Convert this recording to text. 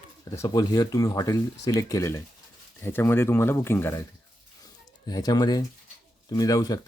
आता सपोज हे तुम्ही हॉटेल सिलेक्ट केलेलं आहे, ह्याच्यामध्ये तुम्हाला बुकिंग करायचं आहे. ह्याच्यामध्ये तुम्ही जाऊ शकता.